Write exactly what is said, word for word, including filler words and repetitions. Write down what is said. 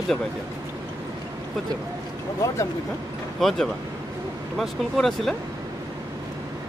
যাবা এতিয়া? ক'ত যাবা? মই ঘৰত যাম। হা? ঘৰত যাবা? তোমাৰ স্কুল ক'ত আছিলে?